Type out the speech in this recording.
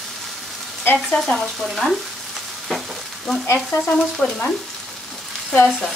1 চা চামচ পরিমাণ এবং 1 চা চামচ পরিমাণ সয়া সস।